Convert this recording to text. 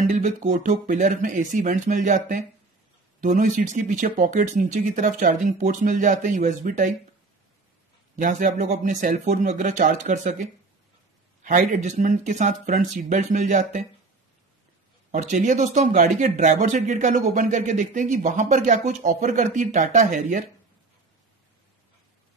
Handle with coat hook pillar में AC vents मिल जाते हैं। दोनों ही सीट्स के पीछे पॉकेट्स, नीचे की तरफ चार्जिंग पोर्ट्स मिल जाते हैं यूएसबी टाइप, जहां से आप लोग अपने सेल फोन वगैरह चार्ज कर सके। हाइट एडजस्टमेंट के साथ front seat belt मिल जाते हैं। और चलिए दोस्तों, हम गाड़ी के driver side gate का लुक ओपन करके देखते हैं कि वहां पर क्या कुछ ऑफर करती है टाटा हैरियर।